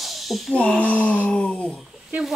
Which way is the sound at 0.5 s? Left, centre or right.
Left.